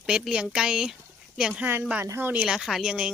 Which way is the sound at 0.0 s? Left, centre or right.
Centre.